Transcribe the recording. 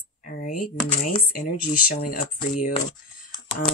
All right, nice energy showing up for you.